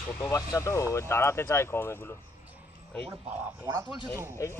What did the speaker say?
ছোট বাচ্চা তো, দাঁড়াতে চায় কম এগুলো। এই ওরে বাবা, পোনা তুলছে তো। এই।